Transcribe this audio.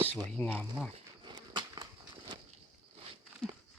สวยงามมาก